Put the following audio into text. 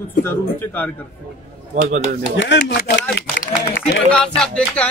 सुचारू रूप से कार्य कर सकें। बहुत बहुत धन्यवाद। जय माता दी। इसी प्रकार से आप देखते हैं।